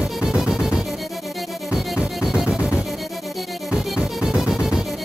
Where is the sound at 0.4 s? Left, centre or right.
Centre.